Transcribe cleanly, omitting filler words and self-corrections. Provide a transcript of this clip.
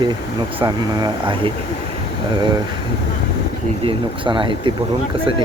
नुकसान आहे, हे जे नुकसान आहे ते भरून कसं.